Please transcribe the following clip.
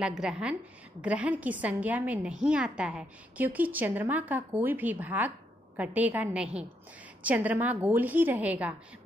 ग्रहण ग्रहण की संज्ञा में नहीं आता है, क्योंकि चंद्रमा का कोई भी भाग कटेगा नहीं, चंद्रमा गोल ही रहेगा।